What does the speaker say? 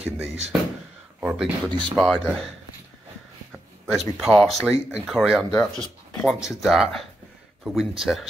In these, or a big bloody spider. There's me parsley and coriander. I've just planted that for winter.